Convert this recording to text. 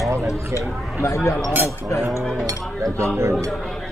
បែកវាល្អ អញ្ចឹងវិញ។